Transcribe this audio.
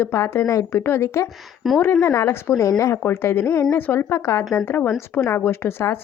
ಪಾತ್ರೆನ ಇಟ್ಬಿಟ್ಟು ಅದಕ್ಕೆ 3ರಿಂದ 4 ಸ್ಪೂನ್ ಎಣ್ಣೆ ಹಾಕ್ಕೊಳ್ತಾ ಇದ್ದೀನಿ. ಎಣ್ಣೆ ಸ್ವಲ್ಪ ಕಾದ ನಂತರ 1 ಸ್ಪೂನ್ ಆಗುವಷ್ಟು ಸಾಸಿವೆ.